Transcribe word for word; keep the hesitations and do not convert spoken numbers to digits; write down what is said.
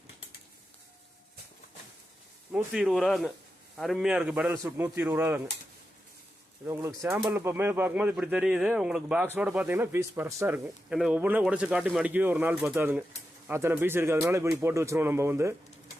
நூற்றி இருபது ரூபாங்க. அருமையாக இருக்குது பெடல் சூட், நூற்றி இருபது ரூபா தாங்க. இது உங்களுக்கு சாம்பிள் இப்போ மேலே பார்க்கும்போது இப்படி தெரியுது. உங்களுக்கு பாக்ஸோடு பார்த்தீங்கன்னா பீஸ் பர்ஸாக இருக்கும். ஏன்னா ஒவ்வொன்றும் உடச்சி காட்டி மடிக்கவே ஒரு நாள் பத்தாதுங்க. அத்தனை பீஸ் இருக்குது. அதனால இப்படி போட்டு வச்சிருவோம் நம்ம வந்து.